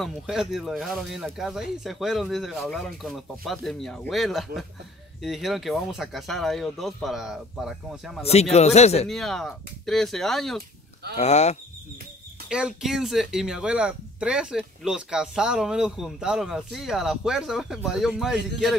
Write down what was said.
Mujer, dice, lo dejaron ahí en la casa y se fueron, dice, hablaron con los papás de mi abuela y dijeron que vamos a casar a ellos dos para ¿cómo se llama? Sin Mi abuela conocerse. Tenía 13 años. Ajá. Él 15 y mi abuela 13. Los casaron, me los juntaron así a la fuerza, valió más si quiere.